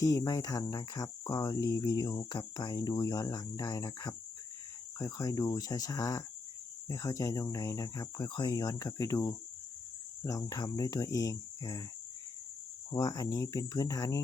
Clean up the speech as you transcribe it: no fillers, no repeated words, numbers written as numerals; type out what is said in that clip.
ที่ไม่ทันนะครับ ก็รีวิดีโอกลับไปดูย้อนหลังได้นะครับ ค่อยๆดูช้าๆ ไม่เข้าใจตรงไหนนะครับ ค่อยๆย้อนกลับไปดู ลองทำด้วยตัวเอง เพราะว่าอันนี้เป็นพื้นฐาน